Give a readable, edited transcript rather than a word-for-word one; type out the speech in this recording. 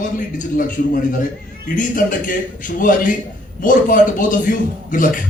Digital ಆಗಿ ಶುರು ಮಾಡಿದ್ದಾರೆ. ಇಡೀ ತಂಡಕ್ಕೆ ಶುಭವಾಗಲಿ. More power to both of you. Good luck.